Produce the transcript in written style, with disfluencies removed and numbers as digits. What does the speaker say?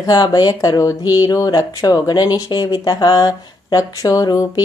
अभयकरो धीरो रक्षो गणनिषेवितः। रक्षोरूपी।